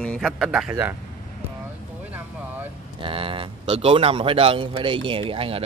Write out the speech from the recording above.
Khách ít đặt hay sao? Rồi, cuối năm rồi. À, từ cuối năm là phải đơn phải đi nhiều, ai ngờ.